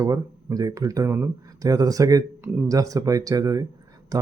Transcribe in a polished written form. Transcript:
म्हणजे फिल्टर म्हणून. तर आता सगळे जास्त प्राईसचे आहे. तर.